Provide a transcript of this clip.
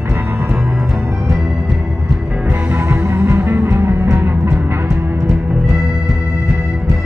(no speech)